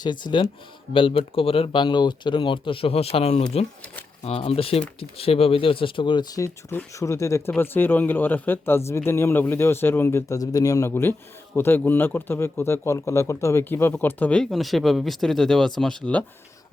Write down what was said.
চেয়েছিলেন ভেলভেট কভারের বাংলা উচ্চারণ অর্থসহ সানান নজুম। আমরা ঠিক সেভাবে দেওয়ার চেষ্টা করেছি। শুরুতে দেখতে পাচ্ছি রঙ্গিল ওরফে তাজবিদের নিয়মনাগুলি দেওয়া হয়েছে। রঙ্গিল তাজবিদের নিয়মনাগুলি কোথায় গুন্না করতে হবে, কোথায় কলকলা করতে হবে, কীভাবে করতে হবে, মানে সেভাবে বিস্তারিত দেওয়া আছে মাশাআল্লাহ।